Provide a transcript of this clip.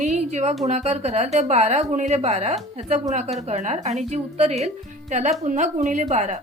जेव्हा गुणाकार कराल तेव्हा 12 गुणिले 12 ह्याचा गुणाकार करणार आणि जे उत्तर येईल त्याला पुन्हा गुणिले 12.